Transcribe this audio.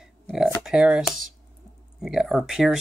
We got Paris. We got, or Pierce.